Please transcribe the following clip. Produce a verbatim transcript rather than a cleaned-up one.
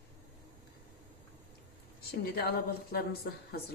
Şimdi de alabalıklarımızı hazırlayalım.